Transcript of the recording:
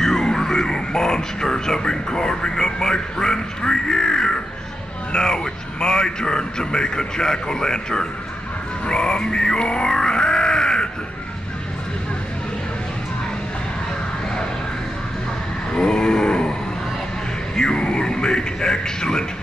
You little monsters have been carving up my friends for years. Now it's my turn to make a jack-o'-lantern from your head. Oh, you'll make excellent